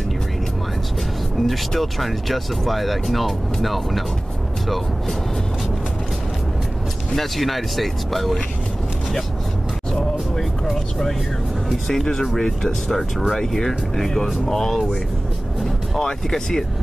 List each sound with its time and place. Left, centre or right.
1.4 s speech: centre
7.2 s speech: centre
10.3 s vehicle: centre
11.9 s speech: centre
16.0 s speech: centre